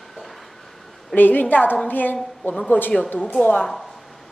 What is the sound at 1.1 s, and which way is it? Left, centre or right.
A woman's voice, left.